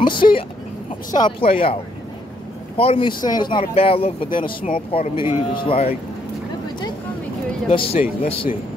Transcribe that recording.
I'm gonna see how it play out. Part of me is saying it's not a bad look, but then a small part of me is like, let's see, let's see.